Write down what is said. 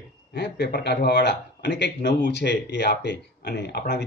હે પેપર કાઢવાવાળા, અને કંઈક નવું છે એ આપે અને આપણા.